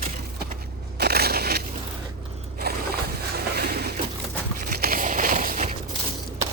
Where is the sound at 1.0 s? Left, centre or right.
Right.